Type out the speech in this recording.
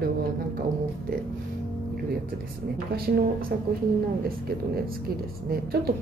れはなんか思っているやつですね。昔の作品なんですけどね、好きですね。ちょっと。